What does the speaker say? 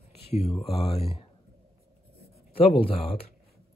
Qi double dot.